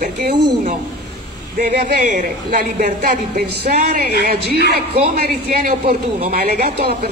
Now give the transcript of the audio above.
Perché uno deve avere la libertà di pensare e agire come ritiene opportuno, ma è legato alla persona.